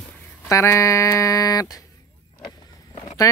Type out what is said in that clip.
Teret.